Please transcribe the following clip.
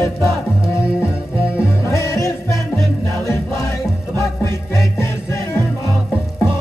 Her head is bending, Nellie Bly. The buckwheat cake is in her mouth.